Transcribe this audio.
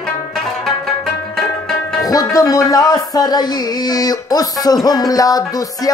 خود ملا سره یې اوس هم لا دوسیه.